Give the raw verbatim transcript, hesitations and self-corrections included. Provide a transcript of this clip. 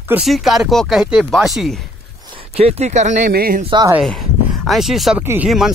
कृषि कार्य को कहते बासी, खेती करने में हिंसा है, ऐसी सबकी ही मन।